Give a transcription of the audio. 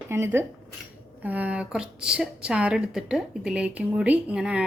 ഞാനിത് കുറച്ച് ചാറെടുത്തിട്ട് ഇതിലേക്കും കൂടി ഇങ്ങനെ.